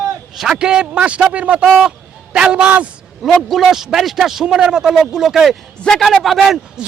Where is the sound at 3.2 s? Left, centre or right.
Centre.